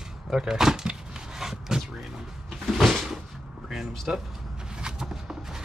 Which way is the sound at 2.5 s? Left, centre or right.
Centre.